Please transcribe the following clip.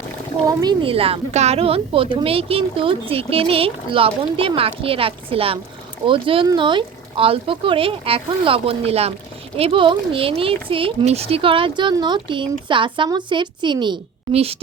কমই নিলাম, কারণ প্রথমেই কিন্তু চিকেনে লবণ দিয়ে মাখিয়ে রাখছিলাম, ও জন্যই অল্প করে এখন লবণ নিলাম। এবং নিয়ে নিয়েছি মিষ্টি করার জন্য 3 চা চামচের চিনি। মিষ্টি।